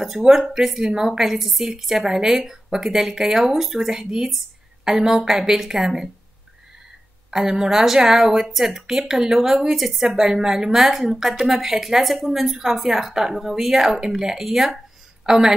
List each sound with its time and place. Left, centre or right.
0.3 s a woman's voice: centre
7.2 s a woman's voice: centre